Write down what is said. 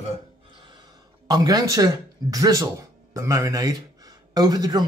I'm going to drizzle the marinade over the drum.